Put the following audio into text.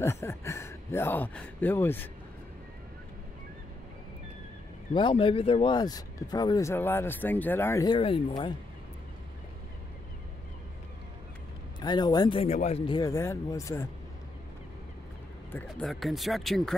No, it was, well, maybe there was. There probably is a lot of things that aren't here anymore. I know one thing that wasn't here then was the construction